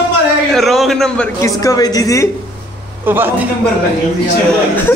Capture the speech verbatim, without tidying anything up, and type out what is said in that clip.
Wrong number किसको भेजी थी? नंबर।